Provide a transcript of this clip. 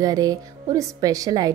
ഒരു സ്പെഷ്യൽ.